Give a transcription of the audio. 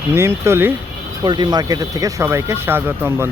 Nimtali poultry মার্কেটের থেকে সবাইকে স্বাগতম।